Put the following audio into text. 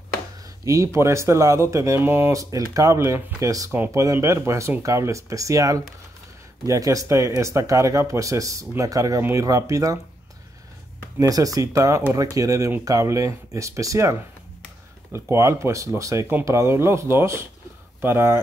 Y por este lado tenemos el cable, que es, como pueden ver, pues es un cable especial, ya que esta carga pues es una carga muy rápida. Necesita o requiere de un cable especial, el cual pues los he comprado los dos para